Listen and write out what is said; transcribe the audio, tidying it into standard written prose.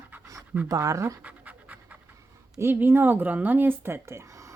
Bar i winogron, no niestety.